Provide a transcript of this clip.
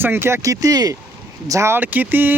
संख्या किती, झाड किती.